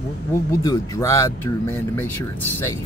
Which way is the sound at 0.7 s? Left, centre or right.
Centre.